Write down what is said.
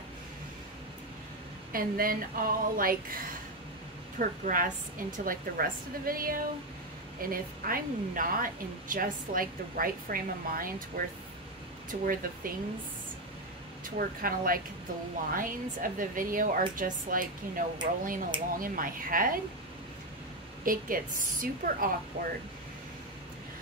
And then I'll like progress into like the rest of the video. And if I'm not in just like the right frame of mind to where kind of like the lines of the video are just like, you know, rolling along in my head, it gets super awkward.